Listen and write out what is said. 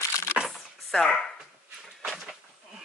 So.